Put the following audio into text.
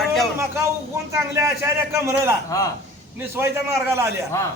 मका उगवून चांगल्या अशा कमरेला निसवायच्या मार्गाला आल्या.